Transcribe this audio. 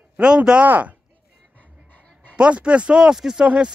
Não dá. Para as pessoas que são